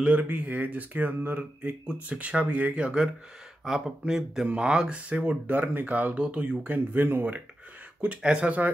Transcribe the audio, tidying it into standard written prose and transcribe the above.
भी है जिसके अंदर एक कुछ शिक्षा भी है कि अगर आप अपने दिमाग से वो डर निकाल दो तो you can win over it. कुछ ऐसा सा।